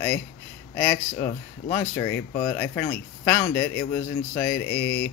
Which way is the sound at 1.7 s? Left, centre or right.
Centre.